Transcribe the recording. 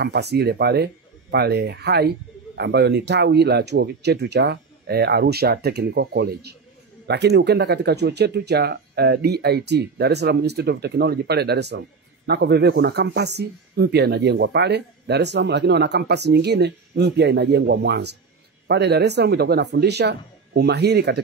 Kampasi ile pale Hai ambayo ni tawi la chuo chetu cha Arusha Technical College. Lakini ukenda katika chuo chetu cha DIT, Dar es Salaam Institute of Technology pale Dar es Salaam, nako vivyo kuna kampasi mpya inajengwa pale Dar es Salaam, lakini wana kampasi nyingine mpya inajengwa Mwanza. Pale Dar es Salaam itakuwa inafundisha umahiri katika